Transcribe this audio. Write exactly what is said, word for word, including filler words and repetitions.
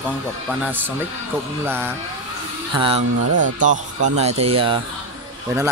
Con của Panasonic cũng là hàng rất là to. Con này thì vì nó là.